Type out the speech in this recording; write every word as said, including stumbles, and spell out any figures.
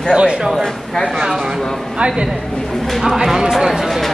That wait, hold on. No, I didn't. I promise not to.